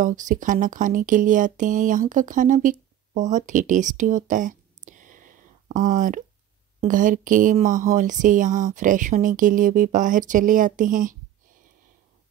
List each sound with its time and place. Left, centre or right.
0.0 s speech: right